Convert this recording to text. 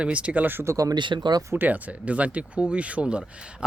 মিষ্টি কালার সুতো কম্বিনেশন করা ফুটে আছে। ডিজাইনটি খুবই সুন্দর।